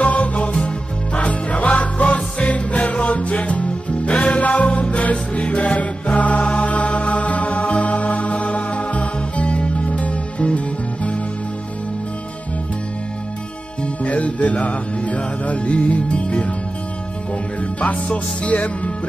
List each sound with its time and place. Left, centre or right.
0.0 s music: left
14.0 s music: left
17.7 s music: left